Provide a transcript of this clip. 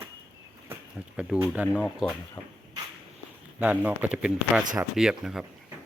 เราจะไปดูด้านนอกก่อนนะครับ ด้านนอกก็จะเป็นฝ้าฉาบเรียบนะครับ